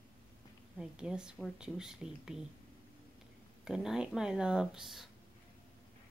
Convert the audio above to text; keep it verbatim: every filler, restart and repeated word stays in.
I guess we're too sleepy. Good night, my loves.